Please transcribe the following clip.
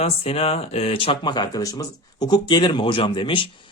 Sena Çakmak arkadaşımız hukuk gelir mi hocam demiş.